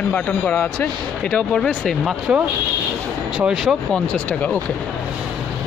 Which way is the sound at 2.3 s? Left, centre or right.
Centre.